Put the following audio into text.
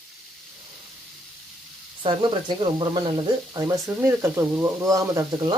சரும பிரச்சனைக்கு ரொம்ப ரொம்ப நல்லது. அதே மாதிரி சிறுநீர் கற்கள் உருவாகாமல் தடுத்துக்கலாம்.